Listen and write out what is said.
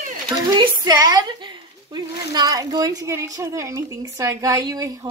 We said we were not going to get each other anything, so I got you a